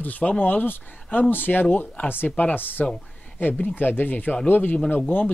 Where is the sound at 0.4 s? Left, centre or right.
Left.